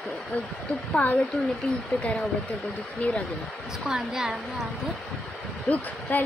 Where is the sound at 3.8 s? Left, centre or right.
Centre.